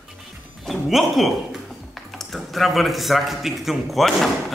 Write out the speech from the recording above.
Louco! Tá travando aqui. Será que tem que ter um código?